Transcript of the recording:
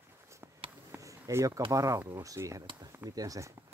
Ei olekaan varautunut siihen, että miten se.